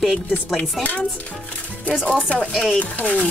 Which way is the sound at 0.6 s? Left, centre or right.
Left.